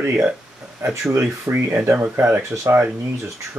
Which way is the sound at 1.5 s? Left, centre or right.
Right.